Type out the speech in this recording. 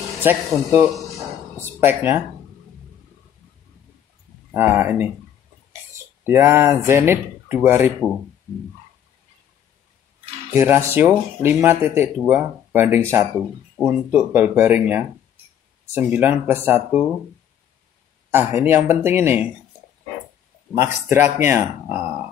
Cek untuk speknya. Nah, ini dia Zenith 2000. Gear ratio 5.2 banding 1 untuk ball bearingnya 9 plus 1. Ah, ini yang penting ini. Max dragnya.